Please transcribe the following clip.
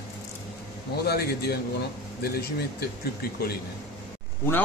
In modo tale che divengano delle cimette più piccoline. Una